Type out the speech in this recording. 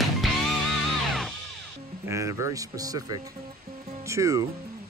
And very specific to